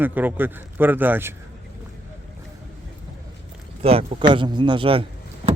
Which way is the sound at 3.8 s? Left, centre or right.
Right.